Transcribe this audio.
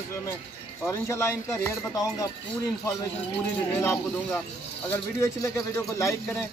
में और इंशाल्लाह इनका रेट बताऊंगा, पूरी इन्फॉर्मेशन पूरी डिटेल आपको दूंगा। अगर वीडियो अच्छी लगे वीडियो को लाइक करें।